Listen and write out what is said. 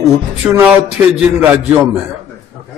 उपचुनाव थे जिन राज्यों में,